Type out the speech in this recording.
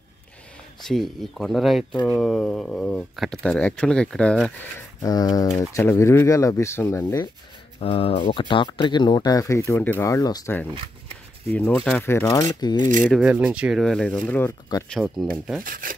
ఈ కొండరాయితో కడతారు. యాక్చువల్గా ఇక్కడ చాలా విరివిగా లభిస్తుందండి. ఒక ట్రాక్టర్కి 150 ఇటువంటి రాళ్ళు వస్తాయండి. ఈ 150 రాళ్ళకి 7,000 నుంచి 7,500 వరకు ఖర్చు అవుతుందంట.